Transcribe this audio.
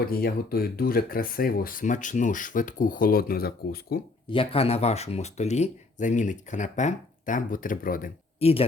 Сьогодні я готую дуже красиву, смачну, швидку холодну закуску, яка на вашому столі замінить канапе та бутерброди. І для